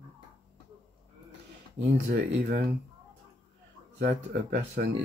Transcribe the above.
In the event that a person.